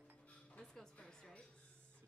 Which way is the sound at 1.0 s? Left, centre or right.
Centre.